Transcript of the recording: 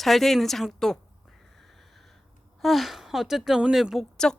잘 돼 있는 장독. 아, 어쨌든 오늘 목적.